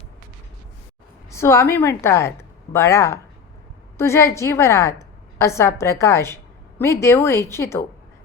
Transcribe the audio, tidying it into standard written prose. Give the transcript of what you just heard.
स्वामी म्हणतात, बाळा, तुझ्या जीवनात असा प्रकाश मी देऊ इच्छितो.